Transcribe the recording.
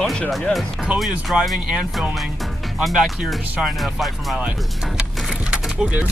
Fun shit, I guess. Chloe is driving and filming. I'm back here just trying to fight for my life. Okay.